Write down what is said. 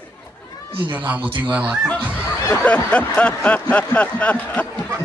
Niĩ nyonaga mũting'oe waku.